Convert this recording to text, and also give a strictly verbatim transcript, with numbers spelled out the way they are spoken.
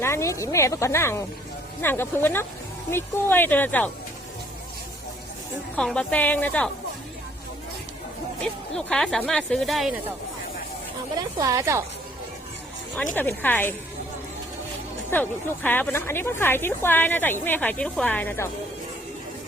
ร้านนี้อีแม่ปก็นั่ง นั่งกับพื้นเนาะมีกล้วยตัวเจ้า ของบะแปงนะเจ้า นี่ลูกค้าสามารถซื้อได้นะเจ้า อ่าไม่ได้ขวาเจ้า อันนี้ก็เป็นไข่ เสิร์ฟลูกค้าปะเนาะอันนี้เป็นขายจิ้นควายนะเจ้าอีแม่ขายจิ้นควายนะเจ้า